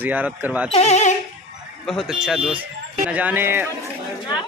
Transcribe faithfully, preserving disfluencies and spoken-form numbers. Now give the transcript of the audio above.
ज़ियारत करवाते हैं। बहुत अच्छा दोस्त, न जाने।